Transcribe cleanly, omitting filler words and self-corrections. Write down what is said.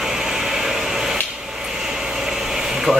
Hindi ko